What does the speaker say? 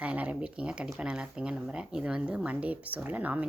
எல்லாரும் எப்படி இருக்கீங்க? கண்டிப்பாக நல்லா இருப்பீங்கன்னு நம்புகிறேன். இது வந்து மண்டே எபிசோடில்.